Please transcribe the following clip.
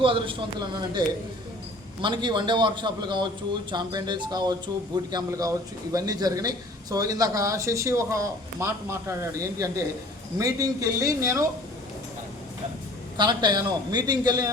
అదృష్టవంతులు అన్నానంటే మనకి one day వర్క్షాప్లు కావచ్చు, ఛాంపియన్ డేస్ కావచ్చు, బూట్ క్యాంపులు కావచ్చు, ఇవన్నీ జరిగినాయి. సో ఇందాక శశి ఒక మాట మాట్లాడాడు, ఏంటి అంటే మీటింగ్కి వెళ్ళి నేను కనెక్ట్ అయ్యాను, మీటింగ్కి వెళ్ళి.